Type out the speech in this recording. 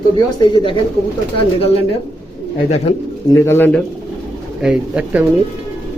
তো ভিউয়ার্স, এই যে দেখেন কবুতরটা নেদারল্যান্ডের, এই দেখেন নেদারল্যান্ডের, এই একটা মিনিট।